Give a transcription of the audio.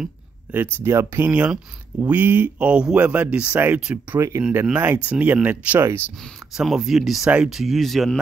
It's their opinion. We or whoever decide to pray in the night, no yɛ ne choice. Some of you decide to use your